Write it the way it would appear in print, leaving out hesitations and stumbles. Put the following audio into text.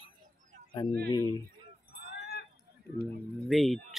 And we wait.